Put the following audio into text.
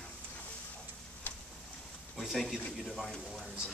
We thank you that your divine order is